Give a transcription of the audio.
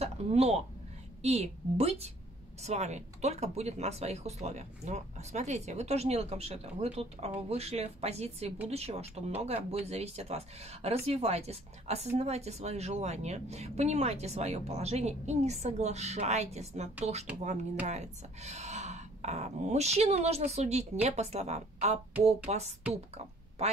Но и быть с вами только будет на своих условиях. Но смотрите, вы тоже не лыком шиты. Вы тут вышли в позиции будущего, что многое будет зависеть от вас. Развивайтесь, осознавайте свои желания, понимайте свое положение и не соглашайтесь на то, что вам не нравится. Мужчину нужно судить не по словам, а по поступкам.